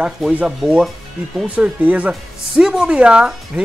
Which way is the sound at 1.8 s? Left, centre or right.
Right.